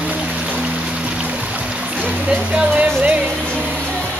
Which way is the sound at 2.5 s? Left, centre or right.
Right.